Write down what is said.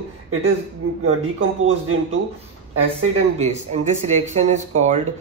It is decomposed into acid and base, and this reaction is called